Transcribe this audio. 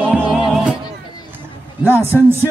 La ascensión.